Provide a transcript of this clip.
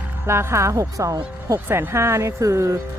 ราคา6 2 650,000นี่คือ